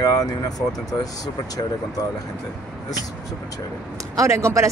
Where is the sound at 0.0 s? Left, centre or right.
Left.